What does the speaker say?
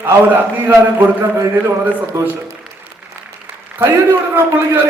ആ ഒരു അംഗീകാരം കൊടുക്കാൻ കഴിഞ്ഞതിൽ വളരെ സന്തോഷം. കയ്യടി കൊടുക്കണം പുള്ളിക്കാരി.